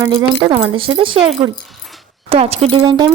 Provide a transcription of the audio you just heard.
ডিজাইনটা তোমাদের সাথে শেয়ার করি। তো আজকের ডিজাইনটা আমি